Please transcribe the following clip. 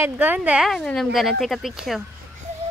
Go in there and then I'm gonna take a picture.